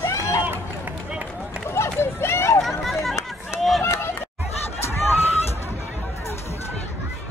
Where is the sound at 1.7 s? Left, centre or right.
Left.